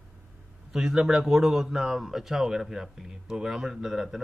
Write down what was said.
तो जितना बड़ा कोड होगा उतना अच्छा होगा ना फिर आपके लिए, प्रोग्रामर नजर आता है ना।